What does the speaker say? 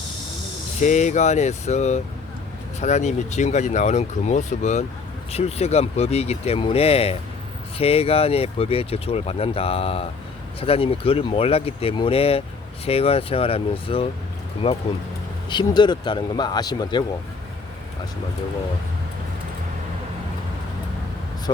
세관에서 사장님이 지금까지 나오는 그 모습은 출세간 법이기 때문에 세간의 법에 저촉을 받는다. 사장님이 그걸 몰랐기 때문에 세관 생활하면서 그만큼 힘들었다는 것만 아시면 되고.